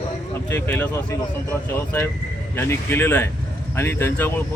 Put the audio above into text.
आमचे कैलासवासी वसंतराव चव्हाण साहेब यांनी केलेलं आहे आणि त्यांच्यामुळे.